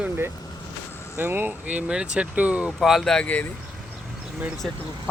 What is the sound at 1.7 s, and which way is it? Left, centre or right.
Speech, centre.